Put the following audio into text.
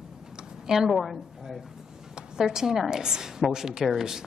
And Boren. Aye. 13 ayes. Motion carries.